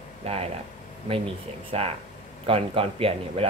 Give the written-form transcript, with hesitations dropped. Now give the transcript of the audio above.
ได้ละไม่มีเสียงซ่าก่อนเปลี่ยนเนี่ยเวลา